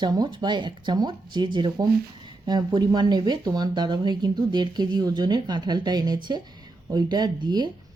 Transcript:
চামচ বা 1 চামচ, যে যেরকম পরিমাণ নেবে। তোমার দাদাভাই কিন্তু 1.5 কেজি ওজনের কাঁঠালটা এনেছে, ওইটা দিয়ে।